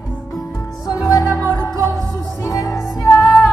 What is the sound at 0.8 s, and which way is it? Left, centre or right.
Music, left.